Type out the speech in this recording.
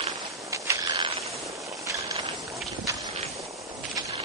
(no speech)